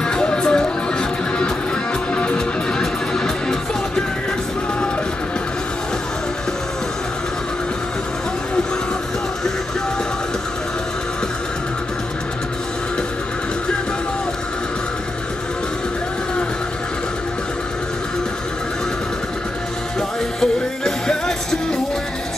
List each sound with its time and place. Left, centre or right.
0.1 s music: left
20.3 s music: centre